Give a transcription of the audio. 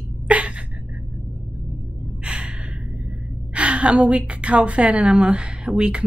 I'm a weak Kakao fan and I'm a weak